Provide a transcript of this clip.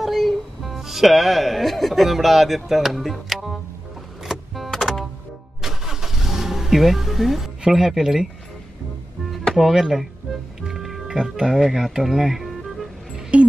അപ്പൊ നമ്മുടെ ആദ്യത്തെ വണ്ടി. ഇവ ഫുൾ ഹാപ്പി അല്ലേടി? പോകല്ലേ? കർത്താവേ കാത്തോളണേ.